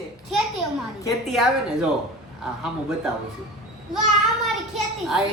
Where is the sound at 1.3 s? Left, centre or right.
Centre.